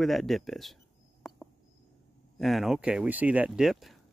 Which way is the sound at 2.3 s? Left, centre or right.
Centre.